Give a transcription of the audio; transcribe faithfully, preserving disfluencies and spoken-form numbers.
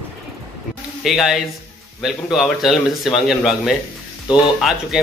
Hey guys, welcome to our channel Missus Shivangi Anurag में। तो आ चुके हैं।